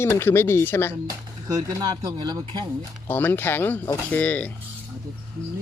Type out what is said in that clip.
นี่มันคือไม่ดีใช่ไหม มันเคยก็หน้าท่องไงแล้วมันแข็งเนี่ย อ๋อ มันแข็ง โอเค อาจจะ